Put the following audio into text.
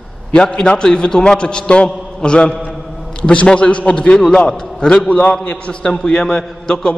Jak inaczej wytłumaczyć to, że być może już od wielu lat regularnie przystępujemy do